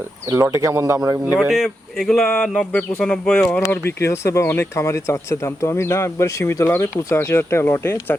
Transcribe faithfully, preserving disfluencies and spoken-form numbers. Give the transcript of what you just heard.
লটে কেমন দাম নেবেন? লটে এগুলা নব্বই পঁচানব্বই অহরহর বিক্রি হচ্ছে বা অনেক খামারি চাচ্ছে দাম, তো আমি না একবার সীমিত লাভে পঁচাশি হাজার টাকা লটে।